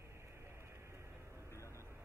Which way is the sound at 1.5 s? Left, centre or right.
Left.